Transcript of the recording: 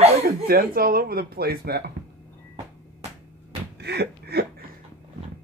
Like a dents all over the place now.